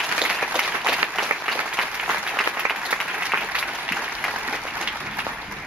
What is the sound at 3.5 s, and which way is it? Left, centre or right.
Applause, right.